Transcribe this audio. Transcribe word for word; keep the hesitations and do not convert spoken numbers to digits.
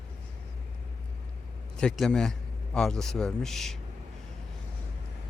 Tekleme arızası vermiş.